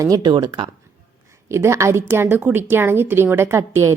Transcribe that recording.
ഇട്ട് കൊടുക്കാം. ഇത് അരിക്കാണ്ട് കുടിക്കുകയാണെങ്കിൽ ഇത്തിരിയും കൂടെ കട്ടിയായിരിക്കും.